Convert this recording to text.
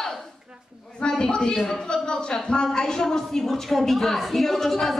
Смотри, вот здесь вот молчат. А еще, может, Снегурочка обиделась. Ее тоже.